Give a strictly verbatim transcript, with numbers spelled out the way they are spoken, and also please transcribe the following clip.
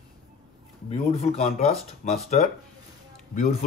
Beautiful contrast mustard, beautiful.